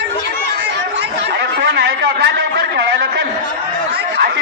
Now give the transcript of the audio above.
अरे कोण आहे का? जा लवकर खेळायला चल. अशी.